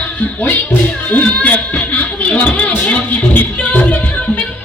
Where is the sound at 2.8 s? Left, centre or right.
Left.